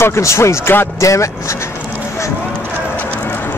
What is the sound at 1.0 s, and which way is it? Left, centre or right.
Speech, left.